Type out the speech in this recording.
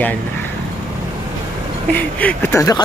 Yan. Ito.